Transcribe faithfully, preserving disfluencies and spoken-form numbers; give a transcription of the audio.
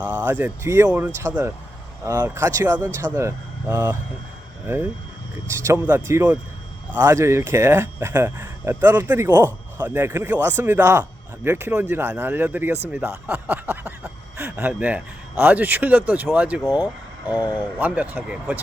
아, 이제 뒤에 오는 차들, 어, 같이 가던 차들, 어, 에? 그, 전부 다 뒤로 아주 이렇게 떨어뜨리고, 네, 그렇게 왔습니다. 몇 킬로인지는 안 알려드리겠습니다. 네, 아주 출력도 좋아지고 어, 완벽하게 고쳐.